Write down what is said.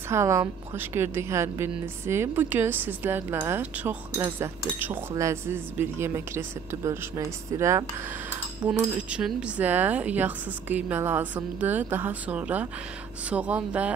Salam, xoş gördük hər birinizi. Bugün sizlərlə çox ləzzətli, çox ləziz bir yemək resepti bölüşmək istəyirəm. Bunun üçün bizə yağsız qıymə lazımdır. Daha sonra soğan və